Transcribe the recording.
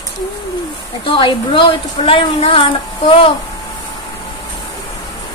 Ito, eyebrow. Ito pala yung hinahanap ko.